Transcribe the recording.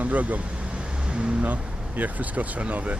Drogą. No, jak wszystko co nowe.